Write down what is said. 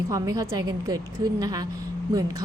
ความไม่เข้าใจกันเกิดขึ้นนะคะ เหมือนเขา